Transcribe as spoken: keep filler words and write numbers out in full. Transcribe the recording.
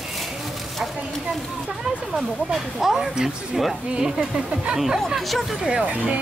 아까 인삼 하나씩만 먹어봐도 될까요? 어, 잡수세요. 응. 어, 드셔도 돼요. 네.